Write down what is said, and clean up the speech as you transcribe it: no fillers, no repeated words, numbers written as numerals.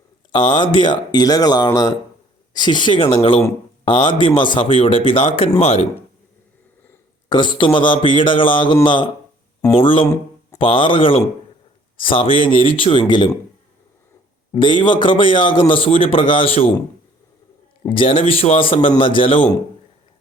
ആദ്യ ഇലകളാണ് ശിഷ്യഗണങ്ങളും ആദിമസഭയുടെ പിതാക്കന്മാരും. ക്രിസ്തുമത പീഡകളാകുന്ന മുള്ളും പാറകളും സഭയെ ഞെരിച്ചുവെങ്കിലും ദൈവകൃപയാകുന്ന സൂര്യപ്രകാശവും ജനവിശ്വാസമെന്ന ജലവും.